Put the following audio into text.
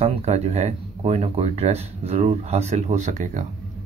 का जो है कोई ना कोई ड्रेस ज़रूर हासिल हो सकेगा।